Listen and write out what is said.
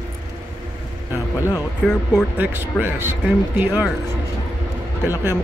Nga pala, oh, Airport Express, MTR. Kailan kaya?